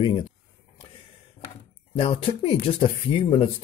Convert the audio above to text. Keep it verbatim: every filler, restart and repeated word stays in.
It. Now, it took me just a few minutes.